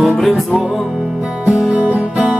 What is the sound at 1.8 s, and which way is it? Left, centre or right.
Music, right.